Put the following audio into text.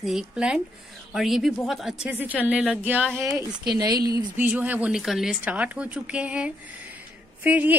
Snake plant, और ये भी बहुत अच्छे से चलने लग गया है। इसके नए लीव्स भी जो है वो निकलने स्टार्ट हो चुके हैं। फिर ये